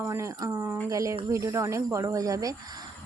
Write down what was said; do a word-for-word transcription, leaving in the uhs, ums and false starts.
মানে গেলে ভিডিওটা অনেক বড় হয়ে যাবে।